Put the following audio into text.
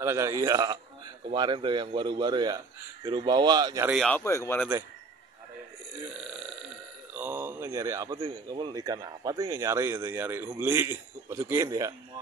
Iya, kemarin tuh yang baru-baru ya. Suruh bawa nyari apa ya kemarin teh? Oh, nggak nyari apa tuh? Kamu ikan apa tuh yang nyari itu, nyari beli masukin ya.